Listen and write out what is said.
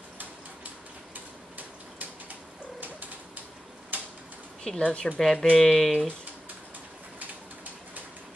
She loves her babies.